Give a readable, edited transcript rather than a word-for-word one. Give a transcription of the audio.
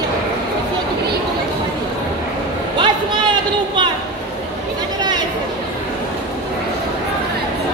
Восьмая группа. Собирается.